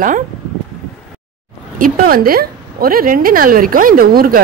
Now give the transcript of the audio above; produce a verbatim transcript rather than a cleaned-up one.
இப்போ வந்து ஒரு ரெண்டு நாள் வரைக்கும் இந்த ஊறுகாய்.